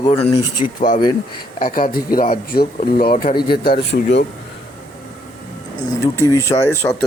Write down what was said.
নিশ্চিত পাবেন। একাধিক রাজ্য লটারি জেতার সুযোগ, দুটি বিষয়ে।